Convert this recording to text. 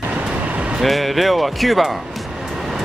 レオは9番。